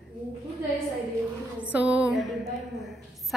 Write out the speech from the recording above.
So.